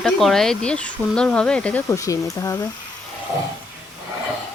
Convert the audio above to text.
একটা কড়াইয়ে দিয়ে সুন্দরভাবে এটাকে কষিয়ে নিতে হবে।